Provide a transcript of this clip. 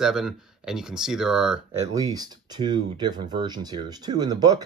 And you can see there are at least two different versions here. There's two in the book.